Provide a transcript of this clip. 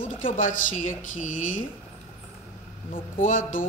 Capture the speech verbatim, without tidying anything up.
Tudo que eu bati aqui no coador.